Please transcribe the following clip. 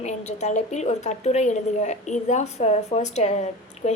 என்ற தலைப்பில் ஒரு கட்டுரை எழுதுக. இதுதான் ஃபர்ஸ்ட்.